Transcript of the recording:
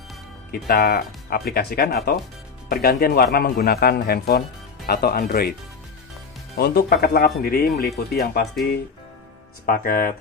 kita aplikasikan atau pergantian warna menggunakan handphone atau Android. Untuk paket lengkap sendiri meliputi yang pasti sepaket.